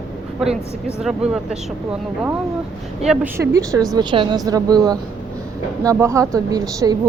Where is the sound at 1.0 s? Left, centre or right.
Centre.